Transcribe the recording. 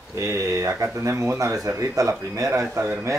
Acá tenemos una becerrita, la primera, esta bermeja.